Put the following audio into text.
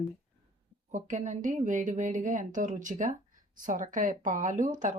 ఓకేనండి, వేడివేడిగా ఎంతో రుచిగా సొరకాయ పాలు తర్వాత.